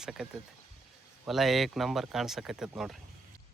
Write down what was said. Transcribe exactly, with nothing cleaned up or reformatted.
ಸಕತ್ತೈತಿ ಹೊಲ, ಏಕ್ ನಂಬರ್ ಕಾಣ್ಸಕತ್ತೈತಿ ನೋಡ್ರಿ.